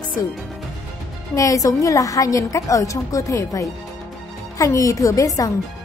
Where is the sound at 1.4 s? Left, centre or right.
Left.